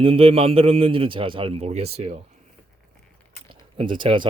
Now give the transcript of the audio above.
년도에 만들었는지는 제가 잘 모르겠어요. 근데 제가 잘